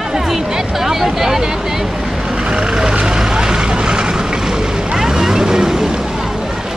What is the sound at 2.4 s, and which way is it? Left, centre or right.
Vehicle, centre.